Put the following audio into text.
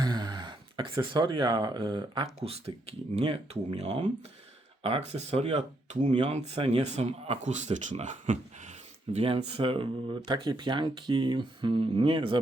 Akcesoria akustyki nie tłumią, a akcesoria tłumiące nie są akustyczne. Więc takiej pianki nie za